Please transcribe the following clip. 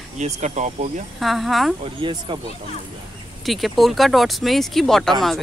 ये इसका टॉप हो गया। हाँ हाँ। और ये इसका बॉटम हो गया। ठीक है, पोल्का डॉट्स में इसकी बॉटम आ गई।